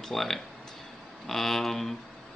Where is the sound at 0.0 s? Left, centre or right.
Centre.